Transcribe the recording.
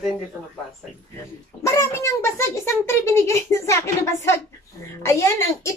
Hindi ito nabasag. Marami niyang basag. Isang tray binigay niya sa akin na basag. Ayan ang.